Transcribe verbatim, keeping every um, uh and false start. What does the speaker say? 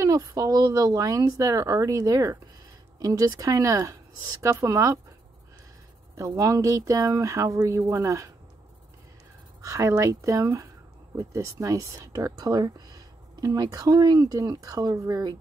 Gonna follow the lines that are already there and just kind of scuff them up, elongate them however you want to highlight them with this nice dark color. And my coloring didn't color very